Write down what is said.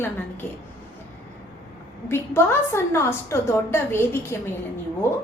ನನಗೆ. Big boss ಅನ್ನೋ ಅಷ್ಟು ದೊಡ್ಡ ವೇದಿಕೆ ಮೇಲೆ ನೀವು.